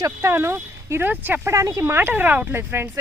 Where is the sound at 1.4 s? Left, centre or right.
Right.